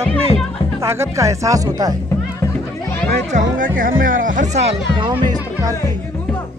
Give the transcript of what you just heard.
अपनी ताकत का एहसास होता है। मैं चाहूँगा कि हमें हर साल गांव में इस प्रकार की।